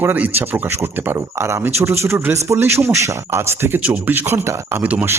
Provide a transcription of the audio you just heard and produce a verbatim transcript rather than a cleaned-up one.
করার ইচ্ছা প্রকাশ করতে পারো, আর আমি ছোট ছোট ড্রেস পরলেই সমস্যা। আজ থেকে চব্বিশ ঘন্টা আমি তোমার।